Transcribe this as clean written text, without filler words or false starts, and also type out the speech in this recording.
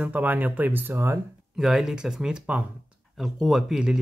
طبعا يعطيه بالسؤال قايل لي 300 pound. القوة P.